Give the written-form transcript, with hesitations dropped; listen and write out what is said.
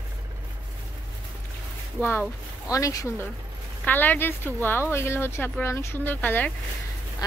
Wow, অনেক সুন্দর colour, just wow. এগুলো হচ্ছে আপনার অনেক সুন্দর কালার।